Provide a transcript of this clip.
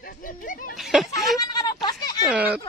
Salaman karo bos ki.